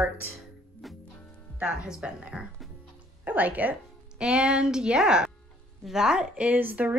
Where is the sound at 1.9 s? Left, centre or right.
Centre.